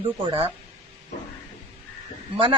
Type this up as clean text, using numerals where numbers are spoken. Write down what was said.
కూడా మన.